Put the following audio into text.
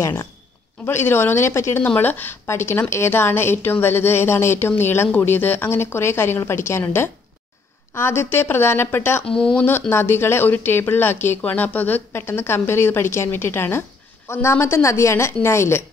അപ്പോൾ ഇതിൽ ഓരോന്നിനെ പറ്റിയിട്ട് നമ്മൾ പഠിക്കണം. ഏതാണ് ഏറ്റവും വലുത്, ഏതാണ് ഏറ്റവും നീളം കൂടിയത്, അങ്ങനെ കുറേ കാര്യങ്ങൾ പഠിക്കാനുണ്ട്. ആദ്യത്തെ പ്രധാനപ്പെട്ട 3 നദികളെ ഒരു ടേബിളിലാക്കിയേക്കുവാണ്. അപ്പോൾ അത് പെട്ടെന്ന് കമ്പയർ ചെയ്ത് പഠിക്കാൻ വേണ്ടിയിട്ടാണ്. ഒന്നാമത്തെ നദിയാണ് നൈല്.